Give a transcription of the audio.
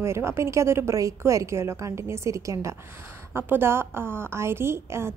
വരും. അപ്പോൾ എനിക്കതൊരു ബ്രേക്കും ആയിരിക്കുമല്ലോ, കണ്ടിന്യൂസ് ഇരിക്കേണ്ട. അപ്പോൾ ദാ അരി.